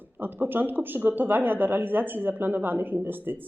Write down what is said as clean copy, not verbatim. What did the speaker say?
Od początku przygotowania do realizacji zaplanowanych inwestycji.